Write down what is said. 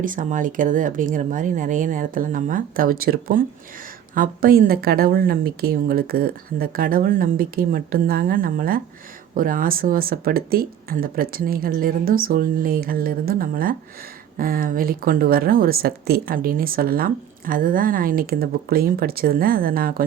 சமாளிக்கிறது அப்படிங்கிற மாதிரி நிறைய நேரத்தில் நம்ம தவிச்சிருப்போம். அப்போ இந்த கடவுள் நம்பிக்கை உங்களுக்கு, அந்த கடவுள் நம்பிக்கை மட்டும்தாங்க நம்மளை ஒரு ஆசுவாசப்படுத்தி அந்த பிரச்சனைகள்லேருந்தும் சூழ்நிலைகள்லேருந்தும் நம்மளை வெளிக்கொண்டு வர்ற ஒரு சக்தி அப்படின்னு சொல்லலாம். அதுதான் நான் இன்றைக்கி இந்த புக்லேயும் படிச்சிருந்தேன். அதை நான் கொஞ்சம்.